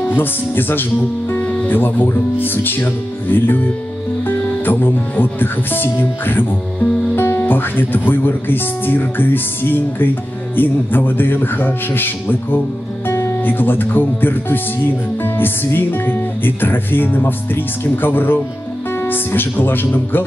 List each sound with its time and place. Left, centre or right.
0.0 s speech: left